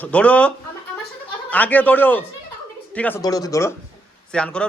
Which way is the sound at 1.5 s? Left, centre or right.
Centre.